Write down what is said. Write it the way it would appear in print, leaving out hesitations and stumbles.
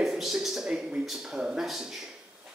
Gave them 6 to 8 weeks per message.